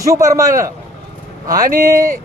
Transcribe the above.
प्रमाणे आणि.